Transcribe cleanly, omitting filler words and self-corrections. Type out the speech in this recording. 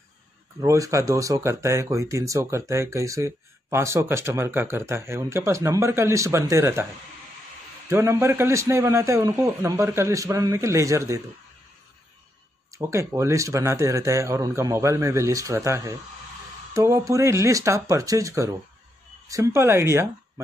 रोज़ का 200 करता है, कोई 300 करता है, कैसे 500 कस्टमर का करता है। उनके पास नंबर का लिस्ट बनते रहता है। जो नंबर का लिस्ट नहीं बनाता है उनको नंबर का लिस्ट बनाने के लेजर दे दो। ओके, वो लिस्ट बनाते रहता है और उनका मोबाइल में भी लिस्ट रहता है, तो वो पूरी लिस्ट आप परचेज करो। Simple idea.